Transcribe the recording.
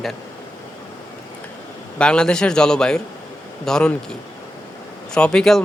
বাংলাদেশের জলবায়ুর ধরন কি? ট্রপিক্যাল।